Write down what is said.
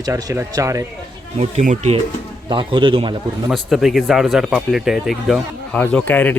400ला चार आहेत, मोठी मोठी आहेत. दाखवतो तुम्हाला पूर्ण. मस्तपैकी जाड जाड पापलेट आहेत एकदम. हा जो कॅरेट.